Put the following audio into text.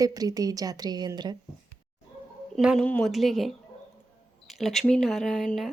ಪ್ರೀತಿ ಈ ಜಾತ್ರೆ ಅಂದ್ರೆ. ನಾನು ಮೊದಲಿಗೆ ಲಕ್ಷ್ಮೀನಾರಾಯಣ.